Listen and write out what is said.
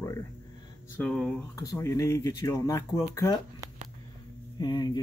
So, because all you need, get your little NyQuil cup and get